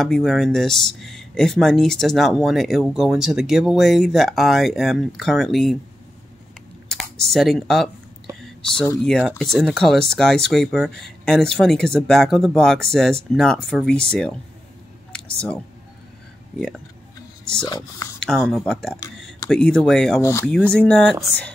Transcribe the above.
Be wearing this. If my niece does not want it, it will go into the giveaway that I am currently setting up. So yeah, it's in the color Skyscraper. And it's funny because the back of the box says not for resale. So yeah. So I don't know about that. But either way, I won't be using that.